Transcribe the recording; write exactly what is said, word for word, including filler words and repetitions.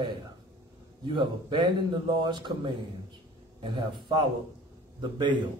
You have abandoned the Lord's commands and have followed the Baals.